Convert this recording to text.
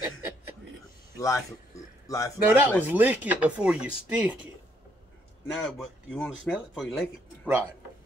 Life. No, that was lick it before you stick it. No, but you want to smell it before you lick it. Right.